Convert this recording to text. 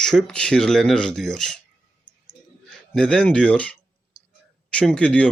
Çöp kirlenir diyor. Neden diyor? Çünkü diyor.